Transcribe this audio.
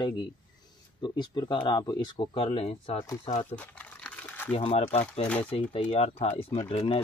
तो इस प्रकार आप इसको कर लें। साथ ही साथ ये हमारे पास पहले से ही तैयार था, इसमें ड्रेनेज।